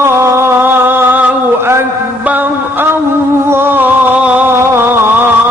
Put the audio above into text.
الله أكبر، الله.